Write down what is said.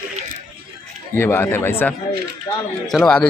ये बात है भाई साहब। चलो आगे।